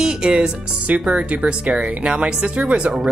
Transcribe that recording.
He is super duper scary. Now, my sister was